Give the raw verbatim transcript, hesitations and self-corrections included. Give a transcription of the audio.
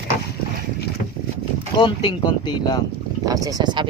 Konting-konti lang. Tapos sasabi.